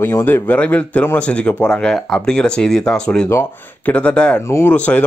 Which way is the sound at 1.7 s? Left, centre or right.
Centre.